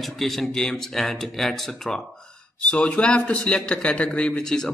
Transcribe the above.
Education, games and etc. So you have to select a category which is